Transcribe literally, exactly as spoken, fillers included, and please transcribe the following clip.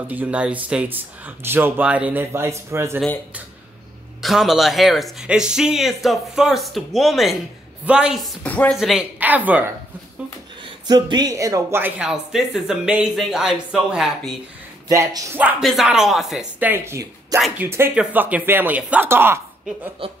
Of the United States, Joe Biden, and Vice President Kamala Harris. And she is the first woman vice president ever to be in a White House. This is amazing. I'm so happy that Trump is out of office. Thank you. Thank you. Take your fucking family and fuck off.